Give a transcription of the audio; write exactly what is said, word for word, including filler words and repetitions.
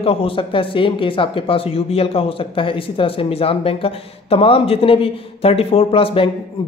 का हो सकता है, सेम केस आपके पास यूबीएल का हो सकता है, इसी तरह से मिज़ान बैंक का। तमाम जितने भी thirty four plus bank.